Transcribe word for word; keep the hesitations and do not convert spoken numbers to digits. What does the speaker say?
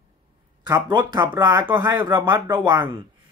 ขับรถขับราก็ให้ระมัดระวัง